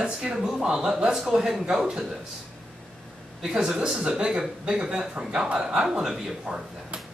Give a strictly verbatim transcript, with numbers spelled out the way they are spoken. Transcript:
Let's get a move on. Let, let's go ahead and go to this. Because if this is a big, big event from God, I want to be a part of that.